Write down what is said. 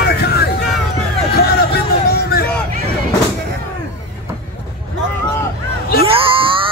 Caught up in the moment. Yeah!